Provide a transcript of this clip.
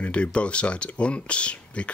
I'm going to do both sides at once because